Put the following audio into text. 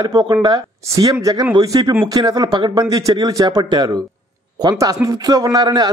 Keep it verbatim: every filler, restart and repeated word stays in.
పారిపోకుండా CM Jagan YCP ముఖ్య నేతలు పకడ్బందీ చర్యలు చేపట్టారు. కొంత అసంతృప్తితో ఉన్నారనే.